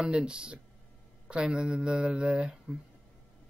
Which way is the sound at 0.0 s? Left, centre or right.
Centre.